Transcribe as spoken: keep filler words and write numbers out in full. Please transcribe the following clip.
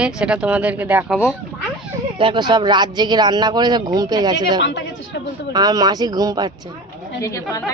সেটা তোমাদেরকে দেখাবো। দেখো সব রাত জেগে রান্না করে সব ঘুম পেয়ে গেছে। দেখো আমার মাসি ঘুম পাচ্ছে।